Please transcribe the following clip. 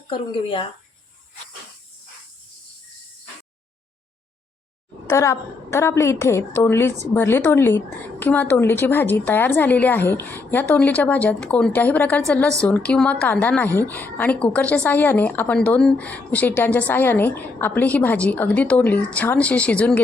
करून घेऊया. तर आपली इथे तोंडली भरली तोंडली किंवा तोंडलीची भाजी तयार झालेली आहे. या तोंडलीच्या भाज्यात कोणत्याही प्रकारचं लसूण किंवा कांदा नाही आणि कुकरच्या साहाय्याने आपण 2 शिट्ट्यांच्या साहाय्याने आपली ही भाजी अगदी तोंडली छानशी शिजून घेतली.